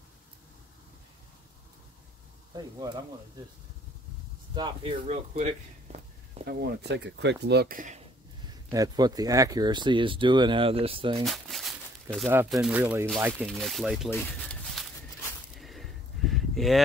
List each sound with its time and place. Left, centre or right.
2.5 s speech: centre
4.6 s speech: centre
6.6 s speech: right
8.6 s speech: centre
11.2 s speech: centre
14.1 s a sound: centre